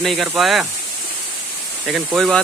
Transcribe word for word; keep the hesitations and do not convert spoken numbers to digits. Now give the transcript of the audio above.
नहीं कर पाया, लेकिन कोई बात।